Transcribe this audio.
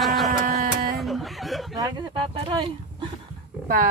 Tawagin si Papa Roy.